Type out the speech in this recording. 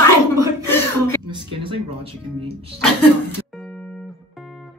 Oh my god. My skin is like raw chicken meat.